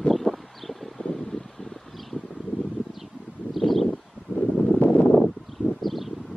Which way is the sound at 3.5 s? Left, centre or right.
Centre.